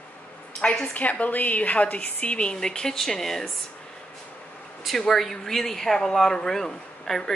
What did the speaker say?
I just can't believe how deceiving the kitchen is to where you really have a lot of room.